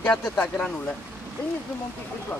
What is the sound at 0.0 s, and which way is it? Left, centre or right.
Speech, centre.